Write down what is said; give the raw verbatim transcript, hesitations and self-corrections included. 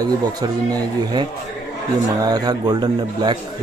Boxer जी ने जो है ये मंगाया था गोल्डन ब्लैक।